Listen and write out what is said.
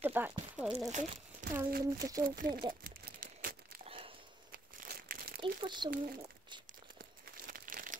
The back for a little bit. Now let me just open it then. They put some.